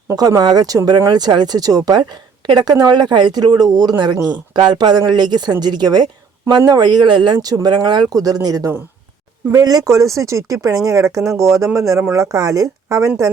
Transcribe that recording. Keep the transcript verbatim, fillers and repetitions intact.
മുഖമാകെ ചുംബനങ്ങൾ ചലിച്ച ചുവപ്പാൽ കിടക്കുന്നവളുടെ കഴുത്തിലൂടെ ഊർന്നിറങ്ങി കാൽപാദങ്ങളിലേക്ക് സഞ്ചരിക്കവേ വന്ന വഴികളെല്ലാം ചുംബനങ്ങളാൽ കുതിർന്നിരുന്നു. വെള്ളിക്കൊലുസ് ചുറ്റിപ്പിണഞ്ഞു കിടക്കുന്ന ഗോതമ്പ് നിറമുള്ള കാലിൽ അവൻ.